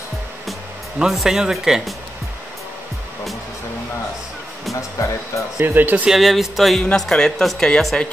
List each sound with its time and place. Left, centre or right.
0.9 s speech: centre
4.9 s speech: left
5.6 s speech: right
6.0 s speech: centre
7.1 s a woman's voice: centre